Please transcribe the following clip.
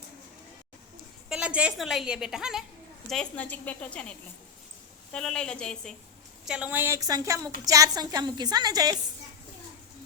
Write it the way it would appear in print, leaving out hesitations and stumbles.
પેલા જયેશનું લઈ લઈએ બેટા, હા ને? જયેશ નજીક બેઠો છે ને એટલે. ચલો, લઈ લે જયેશે. ચલો, હું અહીંયા એક સંખ્યા મૂકું, ચાર સંખ્યા મૂકીશ, હા ને જયેશ?